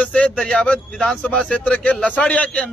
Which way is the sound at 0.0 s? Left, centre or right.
Centre.